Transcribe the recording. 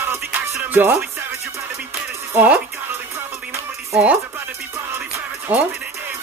Ja. O. O. O.